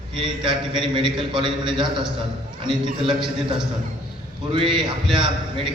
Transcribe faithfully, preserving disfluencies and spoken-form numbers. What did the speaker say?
हे त्या ठिकाणी मेडिकल कॉलेजमध्ये जात असतात आणि तिथं लक्ष देत असतात. पूर्वी आपल्या मेडिकल.